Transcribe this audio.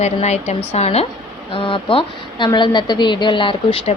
വരുന്ന ഐറ്റംസാണ്. അപ്പോൾ നമ്മൾ ഇന്നത്തെ വീഡിയോ എല്ലാവർക്കും ഇഷ്ടപ്പെട്ടു.